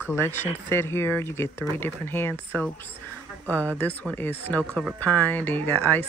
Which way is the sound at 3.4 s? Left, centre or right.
Centre.